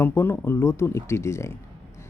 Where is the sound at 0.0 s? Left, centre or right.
Left.